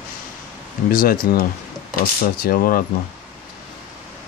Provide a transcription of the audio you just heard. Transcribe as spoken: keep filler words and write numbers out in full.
Обязательно поставьте обратно.